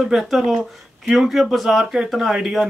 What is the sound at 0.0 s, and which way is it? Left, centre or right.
Speech, centre.